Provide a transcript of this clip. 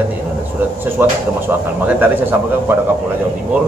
Sudah sesuatu tidak masuk akal. Makanya tadi saya sampaikan kepada Kapolda Jawa Timur.